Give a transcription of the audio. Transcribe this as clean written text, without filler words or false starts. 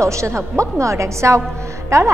Lộ sự thật bất ngờ đằng sau. Đó là.